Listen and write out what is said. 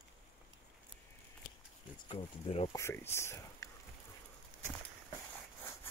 Let's go to the rock face.